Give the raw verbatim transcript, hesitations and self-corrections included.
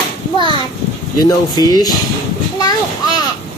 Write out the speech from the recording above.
What? You know fish? Lang eh.